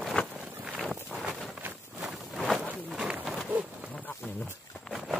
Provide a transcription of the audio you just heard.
Mantap nih.